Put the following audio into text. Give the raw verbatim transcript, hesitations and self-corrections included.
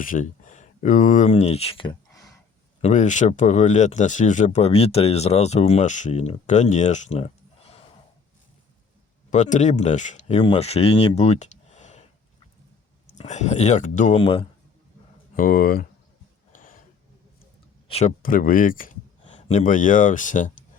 Умничка. Вийшов погулять на свіже повітря і зразу в машину. Конечно. Потрібно ж і в машині будь, як вдома. О. Щоб привик, не боявся.